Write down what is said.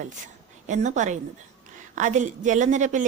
എന്ന് പറയുന്നത്. അതിൽ ജലനിരപ്പിലെ